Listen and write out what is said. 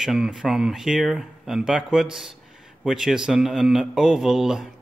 From here and backwards, which is an oval.